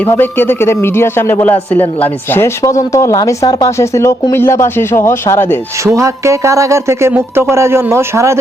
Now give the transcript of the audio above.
এভাবে কেঁদে কেঁদে মিডিয়ার সামনে বলে আসছিলেন লামিসা। শেষ পর্যন্ত লামিসার পাশে ছিল কুমিল্লাবাসী সহ সারা দেশ। সোহাগকে কারাগার থেকে মুক্ত করার জন্য সারা